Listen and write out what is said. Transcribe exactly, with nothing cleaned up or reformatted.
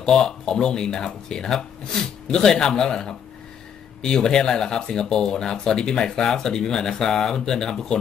ก็ผอมลงเองนะครับโอเคนะครับ ก็เคยทำแล้วนะครับ พี่อยู่ประเทศอะไรล่ะครับ สิงคโปร์นะครับ สวัสดีปีใหม่ครับ สวัสดีปีใหม่นะครับ เพื่อนๆนะครับทุกคน